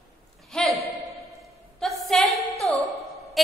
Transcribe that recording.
Help. तो self तो।